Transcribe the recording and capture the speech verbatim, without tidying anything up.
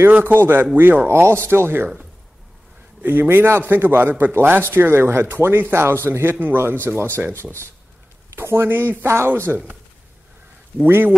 Miracle that we are all still here. You may not think about it, but last year they had twenty thousand hit and runs in Los Angeles. twenty thousand. We